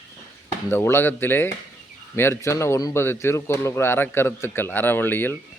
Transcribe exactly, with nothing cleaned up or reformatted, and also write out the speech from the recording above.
இந்த உலகத்திலே மேற்சொன்ன ஒன்பது திருக்குறளுக்குள்ள அறக்கருத்துக்கள் அறவழியில்.